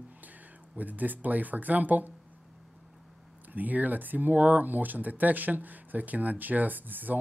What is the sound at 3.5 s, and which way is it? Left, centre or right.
Speech, right.